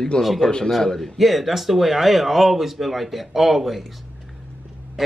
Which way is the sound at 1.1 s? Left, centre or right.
Centre.